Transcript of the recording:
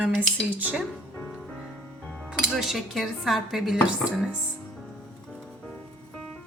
Için pudra şekeri serpebilirsiniz.